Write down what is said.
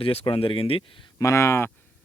చేసుకోవడం జరిగింది. మన.